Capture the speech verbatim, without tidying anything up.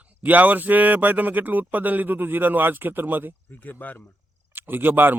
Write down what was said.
ગયા વર્ષે ભાઈ તમે કેટલું ઉત્પાદન લીધું હતું જીરાનું આજ ખેતરમાંથી? વીઘે બાર મણ. વીઘે બાર.